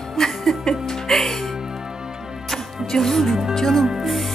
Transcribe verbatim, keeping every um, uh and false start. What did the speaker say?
Canım benim, canım.